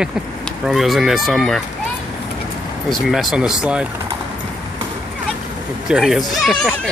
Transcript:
Romeo's in there somewhere. There's a mess on the slide. There he is.